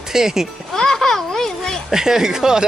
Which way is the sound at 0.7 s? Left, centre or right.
Centre.